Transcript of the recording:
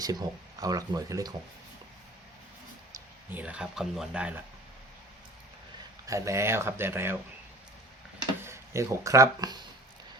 16 เอาหลักหน่วยคือเลข 6 นี่แหละครับคำนวณได้ละ ได้แล้วครับได้แล้ว เลข 6 ครับ